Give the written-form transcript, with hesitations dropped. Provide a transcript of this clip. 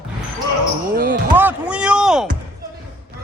오, 뭐야, 동인이 형!